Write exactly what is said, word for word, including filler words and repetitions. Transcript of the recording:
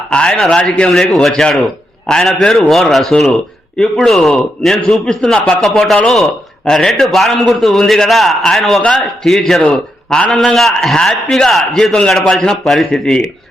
ఆయన రాజకీయంలోకి వచ్చాడు. ఆయన పేరు ఓ రసూలు. ఇప్పుడు నేను చూపిస్తున్న పక్క ఫోటోలో రెడ్ బాణం గుర్తు ఉంది కదా, ఆయన ఒక టీచరు. ఆనందంగా హ్యాపీగా జీవితం గడపాల్సిన పరిస్థితి.